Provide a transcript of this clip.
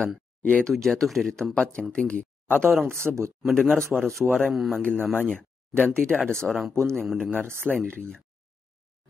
Yaitu jatuh dari tempat yang tinggi, atau orang tersebut mendengar suara-suara yang memanggil namanya, dan tidak ada seorang pun yang mendengar selain dirinya.